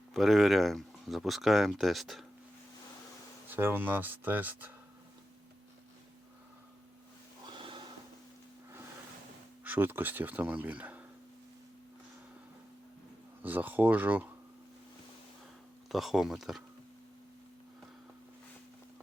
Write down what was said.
Перевіряємо, запускаємо тест. Це у нас тест швидкості автомобіля. Заходжу в тахометр.